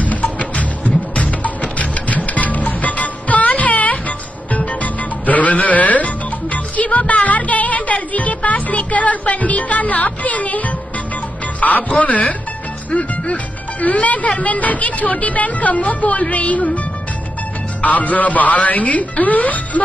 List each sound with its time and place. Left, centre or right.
0.0 s music: left
11.6 s speech: left
17.8 s speech: left